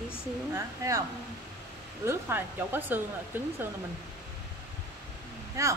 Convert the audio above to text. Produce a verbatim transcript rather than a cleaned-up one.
Xíu. Đó, thấy không? Lướt thôi, chỗ có xương là cứng xương là mình thấy không?